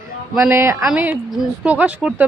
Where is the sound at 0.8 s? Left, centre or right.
Centre.